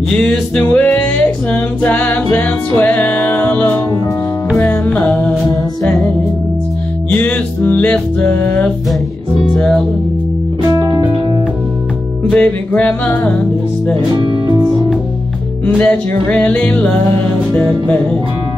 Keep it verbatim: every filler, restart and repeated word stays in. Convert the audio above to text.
Used to wake sometimes and swallow grandma's hands. Used to lift her face and tell her, baby, grandma understands that you really love that man.